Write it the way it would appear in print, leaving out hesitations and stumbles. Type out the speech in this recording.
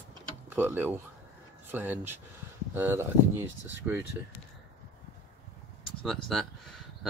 Put a little flange that I can use to screw to. So that's that.